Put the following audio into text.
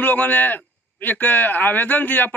लोगों ने एक आवेदन दिया।